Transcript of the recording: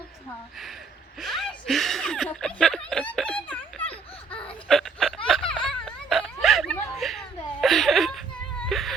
그만했는데.